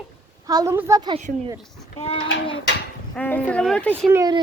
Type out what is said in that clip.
Halımıza taşınıyoruz. Evet. Yatırıma taşınıyoruz.